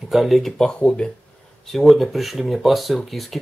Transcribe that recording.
и коллеги по хобби. Сегодня пришли мне посылки из Китая.